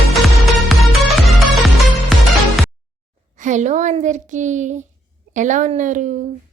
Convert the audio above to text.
Hello అందరికీ, ఎలా ఉన్నారు?